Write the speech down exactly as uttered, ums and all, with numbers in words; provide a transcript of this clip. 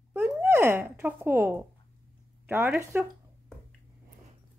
뺐네, 초코. 잘했어.